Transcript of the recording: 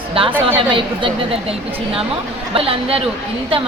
దాసోహమై కృతజ్ఞతలు తెలుపుచున్నాము. వాళ్ళందరూ ఇంత.